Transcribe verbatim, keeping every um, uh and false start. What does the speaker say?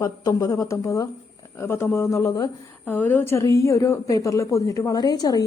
പത്തൊമ്പത് പത്തൊമ്പത് പത്തൊമ്പത് എന്നുള്ളത് ഒരു ചെറിയൊരു പേപ്പറിൽ പൊതിഞ്ഞിട്ട് വളരെ ചെറിയ.